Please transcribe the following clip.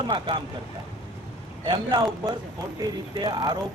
કામ કરતા, એમના ઉપર ખોટી રીતે આરોપ.